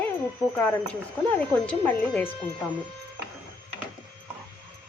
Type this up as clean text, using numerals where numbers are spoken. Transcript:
ఉప్పు కారం చూసుకొని అది కొంచెం మళ్ళీ వేసుకుంటాము.